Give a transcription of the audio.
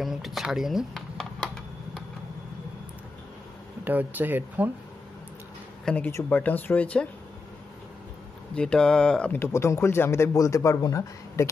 আমি একটু ছাড়িয়ে নিই। এটা হচ্ছে হেডফোন, এখানে কিছু বাটনস রয়েছে, যেটা আমি তো প্রথম খুলছি, আমি তাই বলতে পারবো না এটা।